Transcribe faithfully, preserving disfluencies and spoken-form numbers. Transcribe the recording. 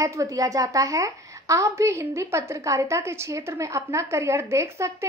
महत्व दिया जाता है। आप भी हिंदी पत्रकारिता के क्षेत्र में अपना करियर देख सकते।